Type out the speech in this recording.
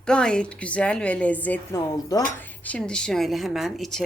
Gayet güzel ve lezzetli oldu. Şimdi şöyle hemen içe.